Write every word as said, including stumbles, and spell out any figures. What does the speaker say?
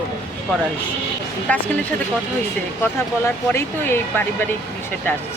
করা হয়েছে। তাসকিনের সাথে কথা হয়েছে, কথা বলার পরেই তো এই পারিবারিক বিষয়টা আসছে।